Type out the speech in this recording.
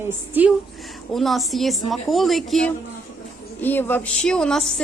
Стіл, у нас є смаколики. І взагалі у нас все.